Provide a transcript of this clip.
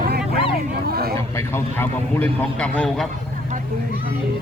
ยังไปเข้าเท้าของผู้เล่นของกาโมครับ